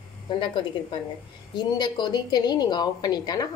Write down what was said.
நல்லா கொதிக்குது பாருங்கள். இந்த கொதிக்கலையும் நீங்கள் ஆஃப் பண்ணிட்டானா.